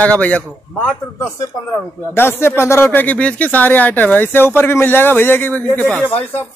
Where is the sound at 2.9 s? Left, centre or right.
Centre.